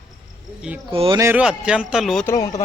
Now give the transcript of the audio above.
ఈ కోనేరు అత్యంత లోతులో ఉంటుంది.